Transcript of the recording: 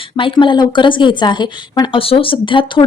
Mic मला लवकरच घ्यायचा आहे, पण असो, सध्या थोडं.